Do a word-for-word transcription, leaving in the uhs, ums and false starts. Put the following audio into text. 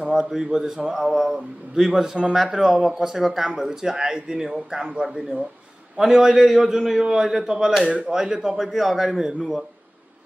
दुई बजेसम्म, अब दुई बजेसम्म मात्रै अब कसैको काम भएपछि आइदिने हो, काम गरिदिने हो। अनि अहिले यो जुन यो अहिले तपाईँलाई हेर अहिले तपाईँकै अगाडिमा हेर्नुभयो।